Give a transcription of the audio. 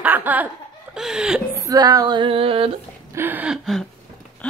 Salad.